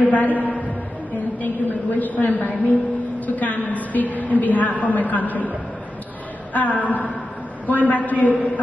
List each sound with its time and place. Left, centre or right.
0.1 s a man's voice: left
6.5 s a woman's voice: left